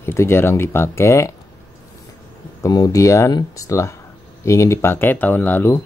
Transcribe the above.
Itu jarang dipakai. Kemudian setelah ingin dipakai tahun lalu.